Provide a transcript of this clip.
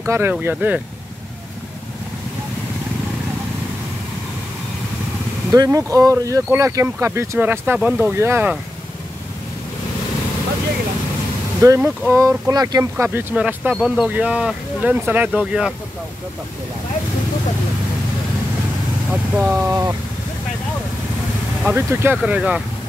Kare ho gaya de. Doimukh और ये Cola camp का बीच में रास्ता बंद हो गया। दोईमुख और कोला कैंप का बीच में रास्ता बंद हो गया, लैंडस्लाइड हो गया। अब अभी तो क्या करेगा?